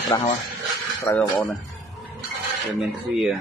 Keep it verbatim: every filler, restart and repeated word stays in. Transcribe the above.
ប្រាស់ត្រូវបងប្អូនណាវាមានទ្វារ។